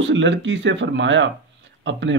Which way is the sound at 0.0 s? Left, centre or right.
Right.